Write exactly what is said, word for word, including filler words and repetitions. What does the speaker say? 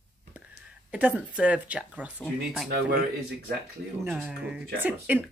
It doesn't serve Jack Russell. Do you need to know where it is exactly, or no. just called the Jack Russell? It's in, in